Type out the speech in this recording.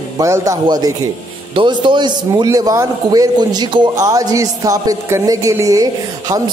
बदलता हुआ देखें। दोस्तों, इस मूल्यवान कुबेर कुंजी को आज ही स्थापित करने के लिए हम।